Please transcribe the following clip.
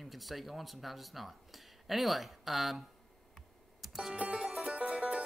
Can stay going. Sometimes it's not. Anyway, let's see here.